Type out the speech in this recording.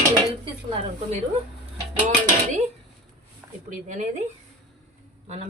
ఇలా హెల్ప్ తీసుకున్నారనుకో మీరు బాగుంటుంది. ఇప్పుడు ఇది అనేది మనం.